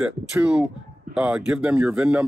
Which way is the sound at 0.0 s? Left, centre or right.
Centre.